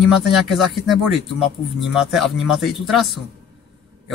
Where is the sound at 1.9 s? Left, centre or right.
Centre.